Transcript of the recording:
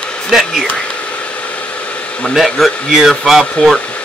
Netgear. My Netgear 5-port.